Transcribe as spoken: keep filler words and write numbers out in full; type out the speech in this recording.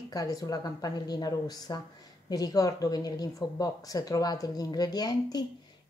Cliccate sulla campanellina rossa. Vi ricordo che nell'info box trovate gli ingredienti.